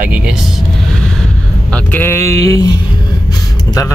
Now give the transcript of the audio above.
Lagi guys. Oke, ntar.